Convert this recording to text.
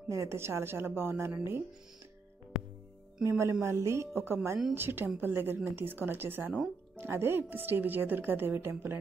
నేనైతే చాలా చాలా బాగున్నానండి. మిమ్మల్ని మళ్ళీ ఒక మంచి టెంపుల్ దగ్గరికి నేను తీసుకొని వచ్చేసాను. అదే శ్రీ విజయదుర్గాదేవి టెంపుల్.